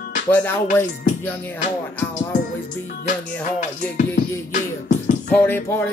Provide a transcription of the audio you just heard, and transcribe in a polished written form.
But I always be young at heart. I'll always be young at heart. Yeah, yeah, yeah, yeah. Party, party.